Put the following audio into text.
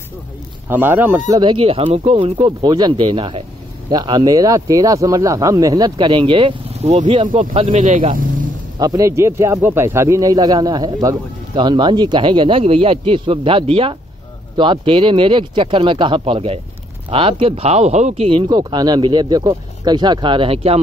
हमारा मतलब है कि हमको उनको भोजन देना है। या मेरा तेरा से मतलब हम मेहनत करेंगे वो भी हमको फल मिलेगा। अपने जेब से आपको पैसा भी नहीं लगाना है। तो हनुमान जी कहेंगे ना कि भैया इतनी सुविधा दिया तो आप तेरे मेरे के चक्कर में कहाँ पड़ गए। आपके भाव हो कि इनको खाना मिले। अब देखो कैसा खा रहे हैं, क्या।